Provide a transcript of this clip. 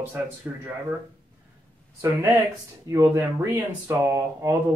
Phillips head screwdriver. So next, you will then reinstall all the